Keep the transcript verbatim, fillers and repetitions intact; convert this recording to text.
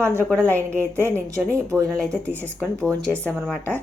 అందరూ కూడా లైన్గా అయితే నించొని భోజనాలు అయితే తీసేసుకొని భోజనం చేస్తామన్నమాట.